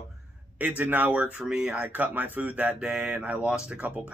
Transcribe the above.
It did not work for me. I cut my food that day and I lost a couple pounds.